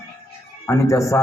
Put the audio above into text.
आणि त्या.